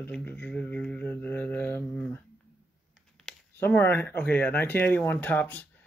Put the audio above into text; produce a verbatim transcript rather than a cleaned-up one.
Um, somewhere, okay, yeah, nineteen eighty-one Topps.